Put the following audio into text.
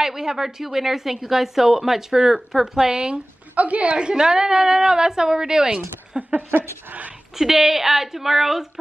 All right, we have our two winners. Thank you guys so much for playing. Okay, I can No, no, no, no, no, that's not what we're doing. Today, tomorrow's